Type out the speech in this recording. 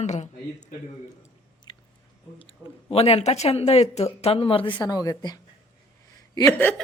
ಒಂದು ಎಂಥ ಚಂದ ಇತ್ತು, ತಂದು ಮರುದಿವ್ಸನ ಹೋಗೈತೆ.